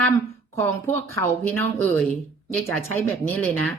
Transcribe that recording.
มของพวกเขาพี่น้องเอ๋ยยายจ๋าใช้แบบนี้เลยนะ